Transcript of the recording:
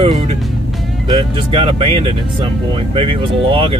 That just got abandoned at some point. Maybe it was a logging